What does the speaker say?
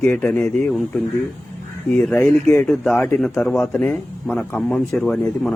Gate అనేది ఉంటుంది. ఈ రైలు గేటు దాటిన తర్వాతనే మన కంభం చెరువు అనేది మన.